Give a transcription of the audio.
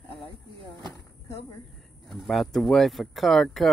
I like the cover. About the way for car cover.